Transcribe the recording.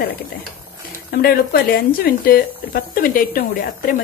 തിളക്കട്ടെ. നമ്മുടെ എളുപ്പമല്ലേ, 5 മിനിറ്റ് 10 മിനിറ്റ് ഏറ്റവും കൂടി അത്രയും.